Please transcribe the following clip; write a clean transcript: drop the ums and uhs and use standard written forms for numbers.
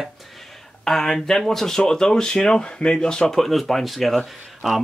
And then once I've sorted those, you know, maybe I'll start putting those binders together.